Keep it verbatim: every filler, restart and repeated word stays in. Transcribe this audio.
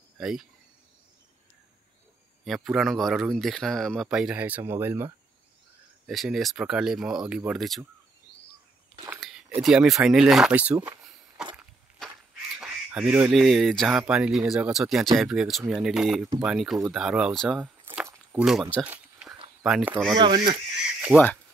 है। यहाँ पुरानो घरहरू पनि देख्नमा पाइरहेको छ मोबाइलमा। यसरी नै यस प्रकारले म अघि बढ्दैछु। यति हामी फाइनली आइपाइछु। हामीहरू अहिले जहाँ पानी लिने जग्गा छ त्यहाँ चाहिँ आइपुगेको छौँ। यहाँनिर पानीको धारो आउँछ, कुलो भन्छ, पानी तल कुवा।